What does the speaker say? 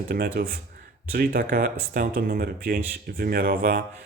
Czyli taka Staunton numer 5 wymiarowa.